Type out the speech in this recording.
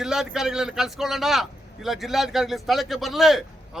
ಜಿಲ್ಲಾಧಿಕಾರಿಗಳನ್ನು ಕಳ್ಸ್ಕೊಳ್ಳೋಣ, ಇಲ್ಲ ಜಿಲ್ಲಾಧಿಕಾರಿಗಳ ಸ್ಥಳಕ್ಕೆ ಬರಲಿ.